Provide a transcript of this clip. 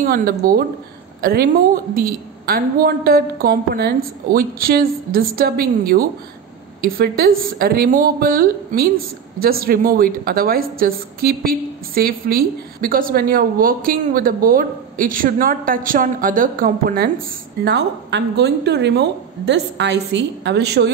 On the board, remove the unwanted components which is disturbing you. If it is removable means just remove it, otherwise just keep it safely, because when you are working with the board it should not touch on other components. Now I'm going to remove this IC. I will show you.